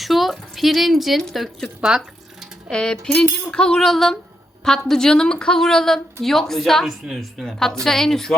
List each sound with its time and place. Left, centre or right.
0.0 s a sound: centre
1.2 s speech: centre
1.8 s drip: centre
2.6 s speech: centre